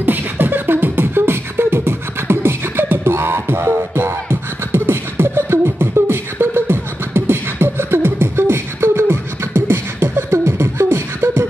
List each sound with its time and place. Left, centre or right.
0.0 s beatboxing: right